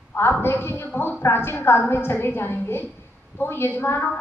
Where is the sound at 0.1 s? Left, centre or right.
Left.